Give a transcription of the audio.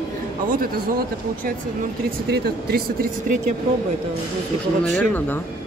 А вот это золото, получается, 0,33, это 333 проба. Это, ну, типа, Слушай, ну, наверное, да.